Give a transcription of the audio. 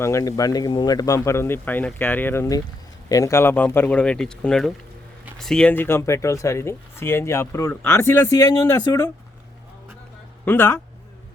బండికి ముంగటి బంపర్ ఉంది, పైన క్యారియర్ ఉంది, వెనకాల బంపర్ కూడా పెట్టించుకున్నాడు. CNG come petrol sir ఇది. CNG approved. ఆర్సీలో CNG ఉందా చూడు, ఉందా?